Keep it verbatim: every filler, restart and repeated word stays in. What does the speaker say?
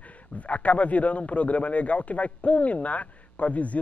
Acaba virando um programa legal que vai culminar com a visita.